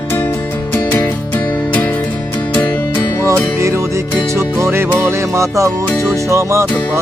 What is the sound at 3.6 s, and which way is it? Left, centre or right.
Music, right.